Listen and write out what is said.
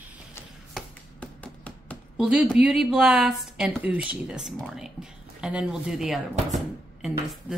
We'll do Beauty Blast and Ooshie this morning, and then we'll do the other ones in this